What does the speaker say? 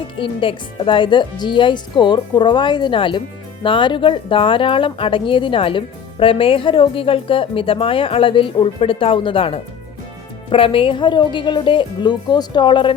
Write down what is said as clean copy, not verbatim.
Index, അതായത് GI score കുറവായതിനാലും നാരുകൾ ധാരാളം അടങ്ങിയതിനാലും പ്രമേഹ രോഗികൾക്ക് മിതമായ അളവിൽ ഉൾപ്പെടുത്താവുന്നതാണ്. പ്രമേഹ രോഗികളുടെ ഗ്ലൂക്കോസ് ടോളറൻസ്.